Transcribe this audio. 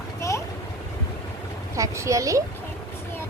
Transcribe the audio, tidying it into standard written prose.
খ্যাকশিয়ালি।